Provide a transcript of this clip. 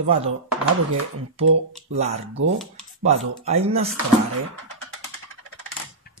Vado, dato che è un po' largo, vado a innastrare.